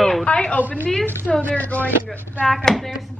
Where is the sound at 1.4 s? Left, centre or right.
Left.